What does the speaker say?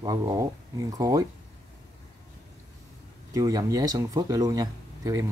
Vỏ gỗ nguyên khối, chưa dặm giá sân phớt rồi luôn nha. Theo em.